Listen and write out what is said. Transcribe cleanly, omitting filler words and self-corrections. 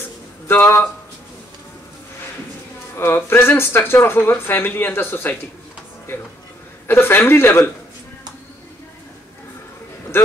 The present structure of our family and the society. At the family level, the